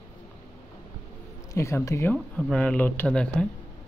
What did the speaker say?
এখান থেকেও আপনারা লোডটা দেখায়।